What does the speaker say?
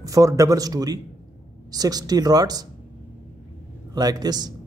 For double story, 6 steel rods like this.